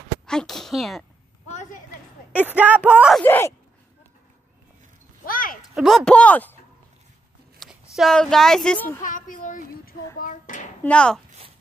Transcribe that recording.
I can't. Pause it and then switch. It's not pausing! Why? It won't pause! So, guys, this... Are you a popular YouTuber? No.